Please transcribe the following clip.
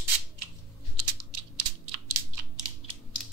(no speech)